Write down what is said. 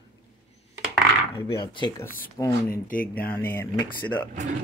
Maybe I'll take a spoon and dig down there and mix it up.